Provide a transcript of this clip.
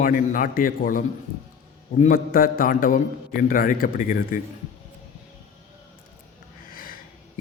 நாட்டிய கோலம் உன்மத்த தாண்டவம் என்று அழைக்கப்படுகிறது.